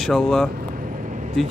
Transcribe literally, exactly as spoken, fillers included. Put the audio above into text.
İnşallah.